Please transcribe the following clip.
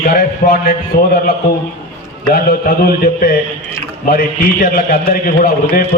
Correspondent సోదరులకు, దాంట్లో చదువులు చెప్పే మరి టీచర్లకు అందరికీ కూడా హృదయపూర్వక.